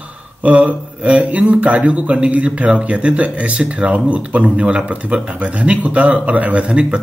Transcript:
इन कार्यों को करने के लिए जब ठहराव किया जाते हैं तो ऐसे ठहराव में उत्पन्न होने वाला प्रतिबल अवैधानिक होता है और अवैधानिक।